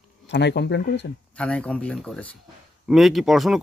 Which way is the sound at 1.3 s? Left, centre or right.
Centre.